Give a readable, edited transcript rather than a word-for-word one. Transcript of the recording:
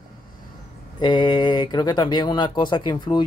Creo que también una cosa que influye.